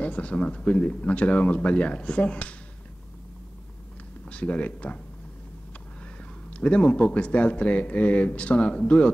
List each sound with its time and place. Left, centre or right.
0.0 s speech: left
4.3 s speech: left
6.5 s speech: left